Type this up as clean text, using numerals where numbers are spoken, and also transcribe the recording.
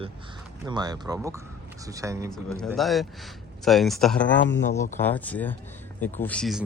Немає пробок. Звичайний виглядає. Це інстаграмна локація, яку всі знімають.